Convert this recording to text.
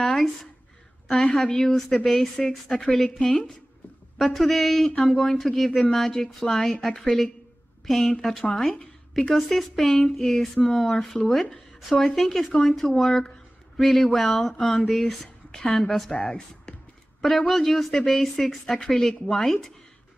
Bags, I have used the Basics acrylic paint, but today I'm going to give the Magicfly acrylic paint a try because this paint is more fluid, so I think it's going to work really well on these canvas bags. But I will use the Basics acrylic white.